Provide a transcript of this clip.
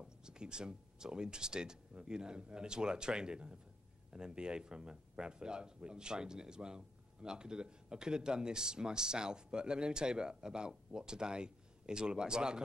It keeps them sort of interested, you know. And it's what I trained in. I have an MBA from Bradford. Yeah, I'm trained in it as well. I mean, I could have done this myself, but let me tell you about what today is all about. It's about.